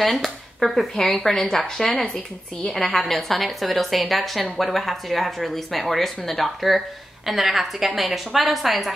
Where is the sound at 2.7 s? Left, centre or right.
Centre.